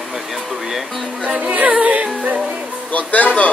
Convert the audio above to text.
Me siento bien. Contento.